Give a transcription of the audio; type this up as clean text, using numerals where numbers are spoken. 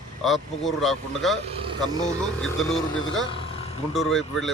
ఆత్మకూరు రాకుండా కర్నూలు, గిద్దలూరు మీదుగా గుంటూరు వైపు వెళ్ళే.